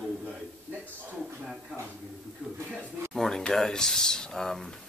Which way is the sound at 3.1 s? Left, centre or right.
Centre.